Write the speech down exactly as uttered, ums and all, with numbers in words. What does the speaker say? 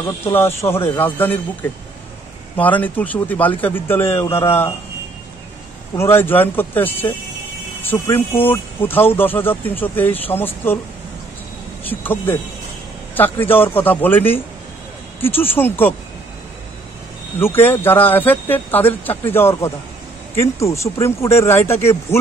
আগরতলা শহরের রাজধানীর বুকে মহারানী তুলসীবতী বালিকা বিদ্যালয়ে ওনারা পুনরায় জয়েন করতে এসছে। সুপ্রিম কোর্ট কোথাও দশ হাজার তিনশো তেইশ সমস্ত শিক্ষকদের চাকরি যাওয়ার কথা বলেনি। কিছু সংখ্যক লোকে যারা এফেক্টেড তাদের চাকরি যাওয়ার কথা, কিন্তু সুপ্রিম কোর্টের রায়টাকে ভুল।